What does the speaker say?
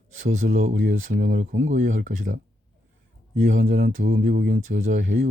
서술로 우리의 설명을 공고히 할 것이다. 이 환자는 두 미국인 저자.